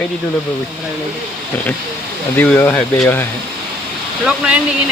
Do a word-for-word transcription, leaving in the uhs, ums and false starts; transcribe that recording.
કહી દીધું લગભગ. દીવું હે બે હે. બ્લોગનો એન્ડિંગ.